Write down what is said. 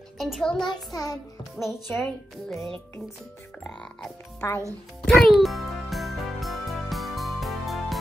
Until next time, make sure you like and subscribe. Bye. Bye.